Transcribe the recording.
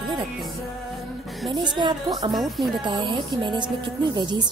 लिए रख देंगे। मैंने इसमें आपको अमाउंट नहीं बताया है कि मैंने इसमें कितनी वेजीज।